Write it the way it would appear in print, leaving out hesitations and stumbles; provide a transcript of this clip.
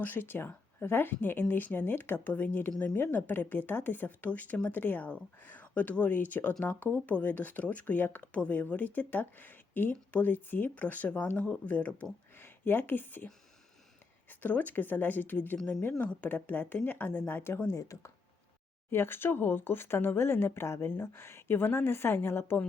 Шиття. Верхня і нижня нитка повинні рівномірно переплітатися в товщі матеріалу, утворюючи однакову по виду строчку як по вивороті, так і по лиці прошиваного виробу. Якість строчки залежить від рівномірного переплетення, а не натягу ниток. Якщо голку встановили неправильно і вона не зайняла повністю